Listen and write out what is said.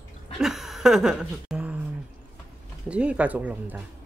이제 여기까지 올라온다.